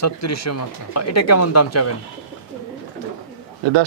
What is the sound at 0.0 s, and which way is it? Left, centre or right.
Speech, left.